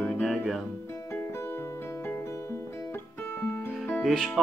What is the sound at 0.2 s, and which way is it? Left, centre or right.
Music, centre.